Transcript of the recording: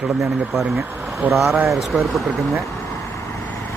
இடம் தானுங்க. பாருங்கள், ஒரு 6000 ஸ்கொயர் ஃபீட் இருக்குங்க.